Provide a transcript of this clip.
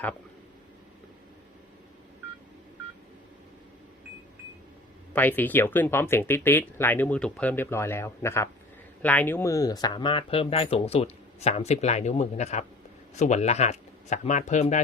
ครับ ไฟสีเขียวขึ้นพร้อมเสียงติ๊ดๆลายนิ้วมือถูกเพิ่มเรียบร้อยแล้วนะครับ ลายนิ้วมือสามารถเพิ่มได้สูงสุด 30 ลายนิ้วมือนะครับ ส่วนรหัสสามารถเพิ่มได้